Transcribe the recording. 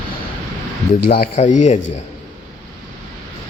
Bydlaka i jedzie.